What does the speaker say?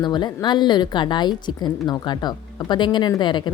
പോലെ നല്ലൊരു കടായി ചിക്കൻ നോക്കാം കേട്ടോ. അപ്പോൾ അതെങ്ങനെയാണ് തയ്യാറാക്കുന്നത്?